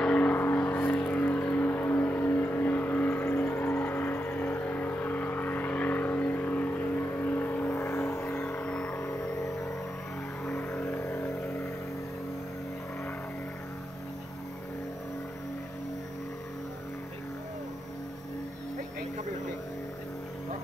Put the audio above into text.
Hey, come here, King.